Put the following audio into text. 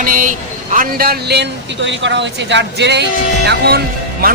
এই আন্ডার লেনটি তৈরি করা হয়েছে, যার জেরেই এখন।